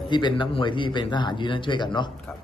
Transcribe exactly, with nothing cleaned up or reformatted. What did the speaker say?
ที่เป็นนักมวยที่เป็นทหารยืนนั่นช่วยกันเนาะ ครับ